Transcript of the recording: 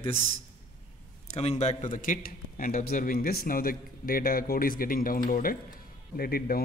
This. Coming back to the kit and observing this, now the data code is getting downloaded. Let it download.